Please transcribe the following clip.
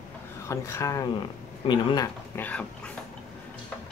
ค่อนข้างมีน้ำหนักนะครับ